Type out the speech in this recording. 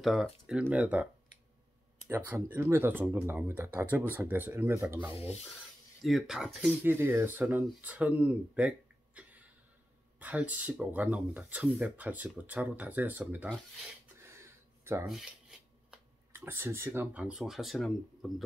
1m, 약 한 1m 정도 나옵니다. 다 접은 상태에서 1m가 나오고, 이게 다 편 길이에서는 1185가 나옵니다. 1185 자로 다 재었습니다. 자, 실시간 방송 하시는 분들.